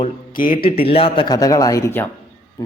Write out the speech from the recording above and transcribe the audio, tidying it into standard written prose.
കേട്ടിട്ടില്ലാത്ത കഥകളായിരിക്കാം.